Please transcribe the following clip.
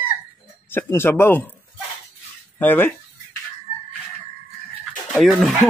Saktong sabaw. Ay, be? Ayun, oh.